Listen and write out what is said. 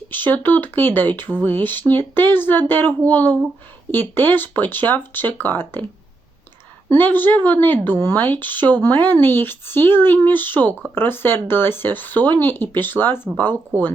що тут кидають вишні, теж задер голову і теж почав чекати. Невже вони думають, що в мене їх цілий мішок, розсердилася Соня і пішла з балкона.